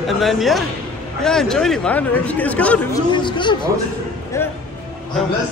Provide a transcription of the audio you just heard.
And then yeah, I enjoyed it, man. It was good. It was good. Yeah.